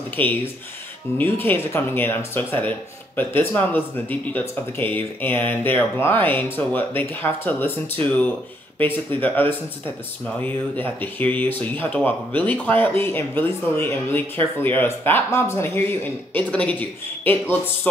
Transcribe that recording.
The caves. New caves are coming in. I'm so excited. But this mom lives in the deep, deep depths of the cave, and they are blind, so what they have to listen to basically their other senses have to smell you, they have to hear you, so you have to walk really quietly and really slowly and really carefully, or else that mom's gonna hear you and it's gonna get you. It looks so